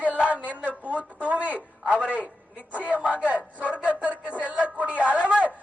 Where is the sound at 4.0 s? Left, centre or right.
Right.